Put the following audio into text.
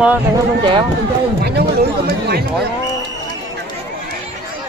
Đánh không chém.